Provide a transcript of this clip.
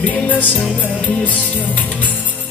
Bila saya nggak bisa.